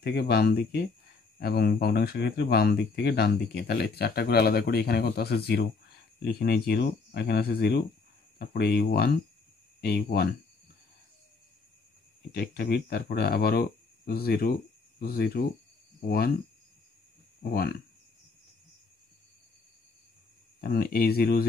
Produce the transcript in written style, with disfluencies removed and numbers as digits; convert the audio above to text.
থেকে বাম দিকে এবং ভগ্নাংশের ক্ষেত্রে বাম দিক থেকে ডান দিকে। তাহলে চারটা করে আলাদা করে এখানে কত আছে? 0, লিখে নেই 0, এখানে আছে 0, তারপরে এই 1, এই 1, এটা একটা বিট, তারপরে আবারও 0 0 1 1, তার মানে এই 0।